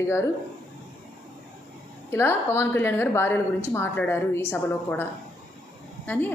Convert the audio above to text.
గారు ఇలా పవన్ కళ్యాణ్ గారు భార్యల గురించి మాట్లాడారు ఈ సభలో కూడా అని.